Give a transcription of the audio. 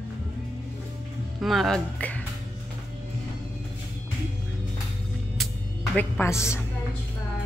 Mag breakfast.